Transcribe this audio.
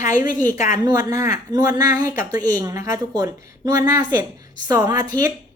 ช้วิธีการนวดหน้า นวดหน้าให้กับตัวเองนะคะ ทุกคนนวดหน้าเสร็จ 2 อาทิตย์